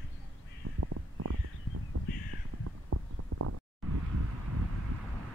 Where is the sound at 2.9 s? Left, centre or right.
Right.